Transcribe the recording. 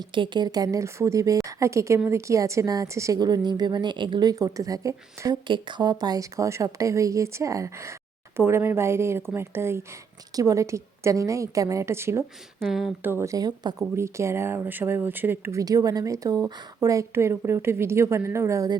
কেকের ক্যান্ডেল ফু দিবে, আর কেকের মধ্যে কী আছে না আছে সেগুলো নিবে, মানে এগুলোই করতে থাকে। কেক খাওয়া, পায়েস খাওয়া সবটাই হয়ে গিয়েছে। আর প্রোগ্রামের বাইরে এরকম একটা কী বলে ঠিক জানি না, এই ক্যামেরাটা ছিল। তো যাই হোক, পাকুবুড়ি, কেয়ারা ওরা সবাই বলছিল একটু ভিডিও বানাবে, তো ওরা একটু এর উপরে উঠে ভিডিও বানালো। ওরা ওদের।